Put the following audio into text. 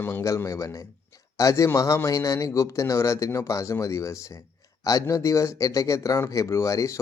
મંગલમય બને. આજે મહા મહિનાની ગુપ્ત નવરાત્રિનો પાંચમો દિવસ છે. આજનો દિવસ એટલે કે 3 ફેબ્રુઆરી.